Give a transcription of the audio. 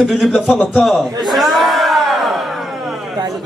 Çevriliblə fanata.